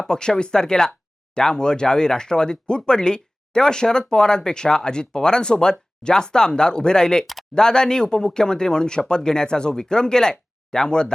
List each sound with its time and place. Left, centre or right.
0.1 s speech: centre